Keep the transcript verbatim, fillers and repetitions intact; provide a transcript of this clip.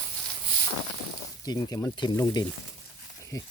กิ่งที่มันทิ่มลงดิน